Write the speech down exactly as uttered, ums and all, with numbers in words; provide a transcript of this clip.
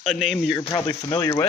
A name you're probably familiar with.